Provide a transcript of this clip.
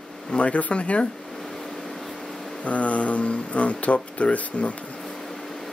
Microphone here. On top there is nothing.